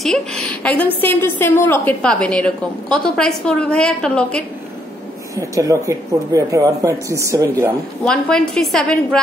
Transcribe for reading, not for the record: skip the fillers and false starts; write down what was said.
একদম same to সেমও Locket পাবেন এরকম। কত প্রাইস পড়বে ভাইয়া একটা লকেট? একটা লকেট পড়বে আপনার 1.37 গ্রাম। 1.37 গ্রাম।